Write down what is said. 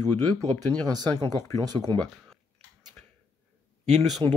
Niveau 2 pour obtenir un 5 en corpulence au combat. Ils ne sont